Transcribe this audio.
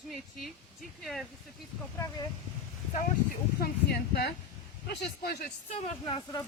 Śmieci, dzikie wysypisko prawie w całości uprzątnięte. Proszę spojrzeć, co można zrobić.